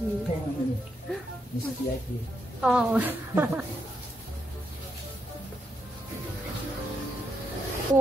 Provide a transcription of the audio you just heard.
你是 VIP。哦。